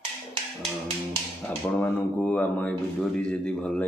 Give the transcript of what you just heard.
ଆପଣମାନଙ୍କୁ ଆମ ଏ ଭିଡ଼ିଓଟି ଯଦି ଭଲ।